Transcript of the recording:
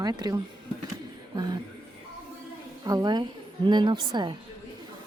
Метрів. Але не на все.